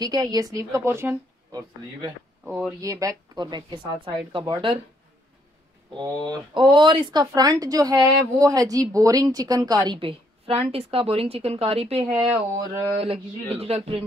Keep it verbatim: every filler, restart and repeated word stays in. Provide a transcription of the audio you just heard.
ठीक है, ये स्लीव का पोर्शन और स्लीव है। और ये बैक और बैक के साथ साइड का बॉर्डर। और और इसका फ्रंट जो है वो है जी बोरिंग चिकनकारी पे। फ्रंट इसका बोरिंग चिकनकारी पे है और luxury digital print.